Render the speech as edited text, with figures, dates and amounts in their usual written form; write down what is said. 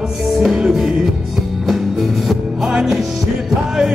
И любить, а не считай.